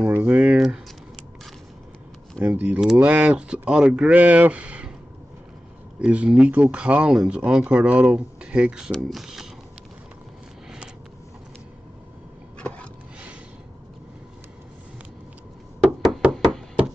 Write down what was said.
There. And the last autograph is Nico Collins, on-card auto, Texans.